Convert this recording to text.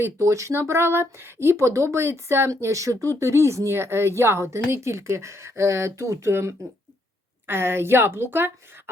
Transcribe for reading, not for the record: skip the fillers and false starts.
Точно брала. І подобається, що тут різні ягоди, не тільки тут яблука.